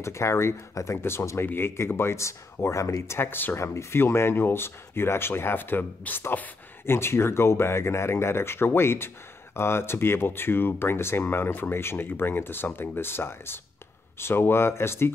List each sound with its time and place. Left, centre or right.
0.0 s speech: left
3.2 s speech: left
3.5 s speech: left
6.9 s speech: left